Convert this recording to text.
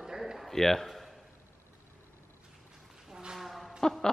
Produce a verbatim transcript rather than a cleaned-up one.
Dirt out. Yeah. Wow.